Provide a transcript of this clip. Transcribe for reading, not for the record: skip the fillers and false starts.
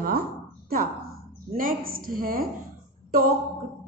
रहा था। नेक्स्ट है टॉक।